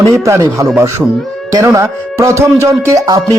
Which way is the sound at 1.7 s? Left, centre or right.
Right.